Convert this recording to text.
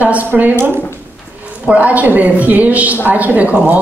Sprevën, por aq edhe e thjeshtë, aq edhe komode.